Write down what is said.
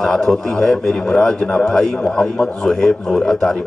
नात होती है। मेरी मुराद जनाब भाई मोहम्मद ज़ुहैब नूर अतारी।